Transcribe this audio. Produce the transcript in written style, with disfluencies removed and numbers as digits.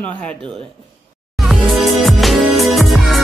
Know how to do it.